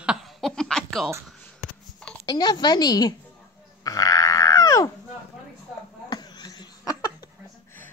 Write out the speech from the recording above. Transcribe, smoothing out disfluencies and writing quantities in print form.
Oh, Michael. Isn't that funny? Ow! It's not funny, stop laughing.